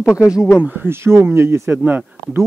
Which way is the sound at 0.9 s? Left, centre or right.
Right.